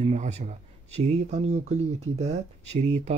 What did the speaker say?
نمرة 10 شريط نيوكليوتيدات، شريط.